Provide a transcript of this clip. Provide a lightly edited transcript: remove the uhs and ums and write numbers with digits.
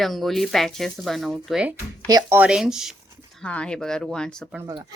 Rangoli patches बनवतोय. हे orange, हा हे बघा, रुहानचं पण बघा.